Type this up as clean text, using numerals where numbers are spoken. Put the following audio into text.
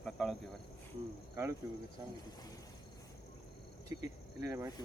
आपला काळोखीवर. काळोखी वगैरे चांगली दिसते. ठीक आहे, दिलेल्या माहिती.